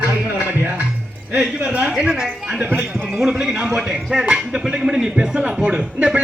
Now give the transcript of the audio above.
வர மாட்டியா? ஏய், இங்க வர்றா. என்னண்ணே? அந்த பிள்ளைக்கு இப்ப 3 பிள்ளைக்கு நான் போட்டேன். சரி. இந்த பிள்ளைக்கு மட்டும் நீ பெசலா போடு. இந்த பிள்ளை.